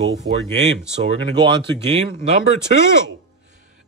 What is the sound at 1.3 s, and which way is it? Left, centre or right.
Speech, centre.